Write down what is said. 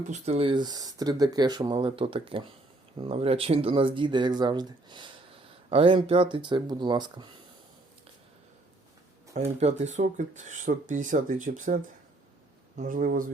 Випустили з 3D кешем, але то таке. Навряд чи він до нас дійде, як завжди. А М5 це, будь ласка. АМ5 сокет, 650 чипсет. Можливо, з